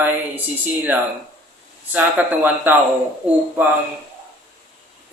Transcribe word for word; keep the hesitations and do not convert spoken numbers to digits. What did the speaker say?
Isisilang sa katawan tao upang.